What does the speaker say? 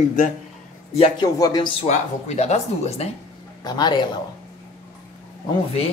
Linda. E aqui eu vou abençoar, vou cuidar das duas, né? Da amarela, ó. Vamos ver.